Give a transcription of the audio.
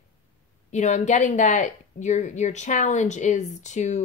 You know, I'm getting that your challenge is to